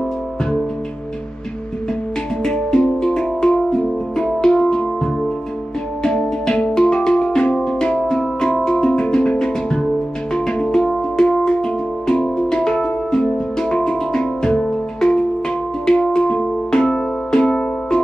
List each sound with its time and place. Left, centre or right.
2.4 s music: left
6.0 s music: centre